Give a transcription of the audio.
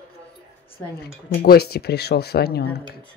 В гости пришел слоненок.